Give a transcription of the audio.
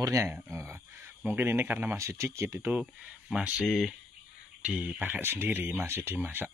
Ya. Mungkin ini karena masih dikit itu masih dipakai sendiri, masih dimasak.